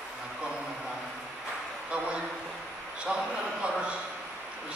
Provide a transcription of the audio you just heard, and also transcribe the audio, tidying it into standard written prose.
Ma komw me pahn kaweid soahng kan koaros me